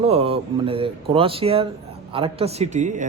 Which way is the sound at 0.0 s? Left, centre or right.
Centre.